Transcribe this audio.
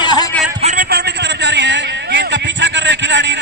गेंद third boundary की तरफ जा रही है, गेंद का पीछा कर रहे खिलाड़ी।